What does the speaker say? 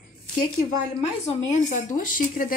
Que equivale mais ou menos a 2 xícaras.